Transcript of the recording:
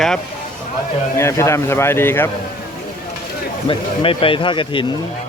ครับ ไงพี่ดำสบายดีครับ ไม่ไปทอดกฐิน